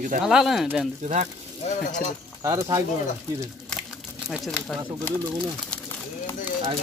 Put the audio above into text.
হালা হালা দেন। থাক। আরে থাকবো না, কি রে? আচ্ছা, থাক। মাছ ওকে দিল না।